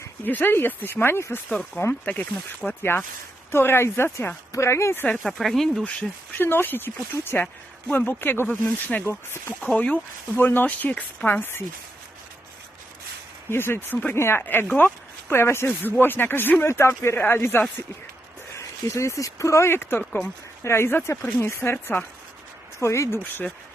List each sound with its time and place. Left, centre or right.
0.3 s speech: left
1.5 s speech: left
3.5 s speech: left
5.2 s speech: centre
5.8 s speech: centre
6.3 s speech: left
13.5 s speech: left
18.5 s speech: left
22.8 s speech: left